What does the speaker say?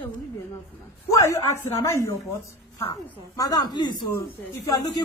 Will it be enough now? Who are you asking? Am I in your pot? Ha. Madam, please, oh, if you are looking.